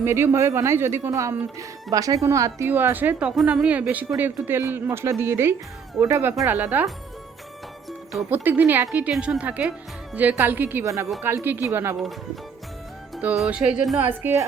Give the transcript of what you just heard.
মিডিয়ামভাবে বানাই। যদি কোনো বাসায় কোনো আত্মীয় আসে তখন আমি বেশি করে একটু তেল মশলা দিয়ে দেই, ওটা ব্যাপার আলাদা। তো প্রত্যেক দিন একই টেনশন থাকে যে কালকে কী বানাবো, কালকে কী বানাবো। তো সেই জন্য আজকে।